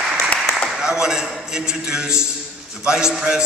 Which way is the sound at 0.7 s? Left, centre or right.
Centre.